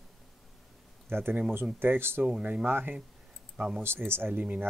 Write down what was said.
Ya tenemos un texto, una imagen. Vamos a eliminar.